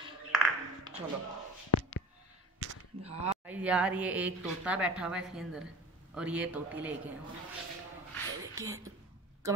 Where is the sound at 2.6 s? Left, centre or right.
Right.